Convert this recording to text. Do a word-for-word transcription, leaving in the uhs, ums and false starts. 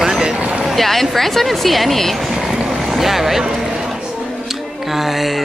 Landed. Yeah, in France I didn't see any. Yeah, right? Guys.